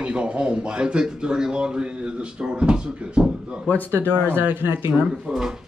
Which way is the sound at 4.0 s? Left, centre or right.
Right.